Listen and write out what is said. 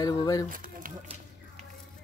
বাইরে।